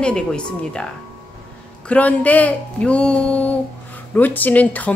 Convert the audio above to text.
해내고 있습니다. 그런데 요 로찌는 더